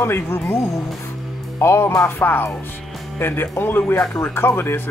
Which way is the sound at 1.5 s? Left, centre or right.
Left.